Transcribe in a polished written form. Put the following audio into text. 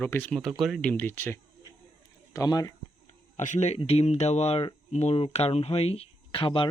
Piece মতো করে ডিম দিচ্ছে। তো আমার আসলে ডিম দেওয়ার মূল কারণ হয় খাবার।